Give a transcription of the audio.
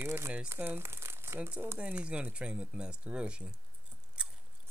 Ordinary stones, so until then he's going to train with Master Roshi.